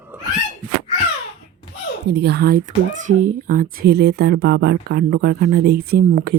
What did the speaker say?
এদিকে হাই তুলছি, আর ছেলে তার বাবার কাণ্ড কারখানা দেখছি, মুখে।